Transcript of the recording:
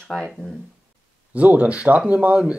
So, dann starten wir mal.